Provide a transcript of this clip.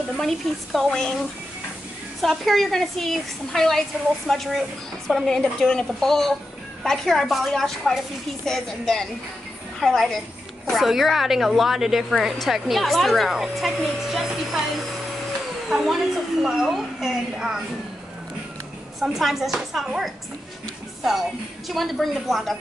The money piece going. So up here you're going to see some highlights with a little smudge root. That's what I'm going to end up doing at the bowl. Back here I balayaged quite a few pieces and then highlighted around. So you're adding a lot of different techniques throughout. Yeah, a lot of different techniques just because I want it to flow, and sometimes that's just how it works. So she wanted to bring the blonde up.